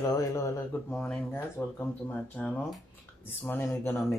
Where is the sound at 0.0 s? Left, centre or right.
Centre.